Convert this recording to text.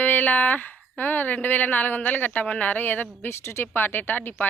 2400 కట్టమన్నారు. ఏదో బిస్ట్ డిపాజిట్.